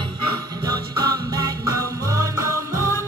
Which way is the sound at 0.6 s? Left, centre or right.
Centre.